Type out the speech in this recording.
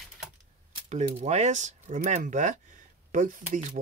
blue wires. Remember, both of these